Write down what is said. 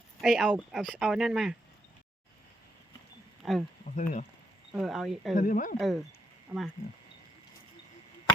ไอยเอานั่นมา เออ เอาแค่นี้เหรอ เออเอาอีกเออ แค่นี้มั้ง เออเอามา